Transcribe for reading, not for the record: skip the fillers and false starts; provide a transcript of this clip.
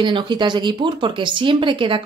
Tienen hojitas de guipur porque siempre queda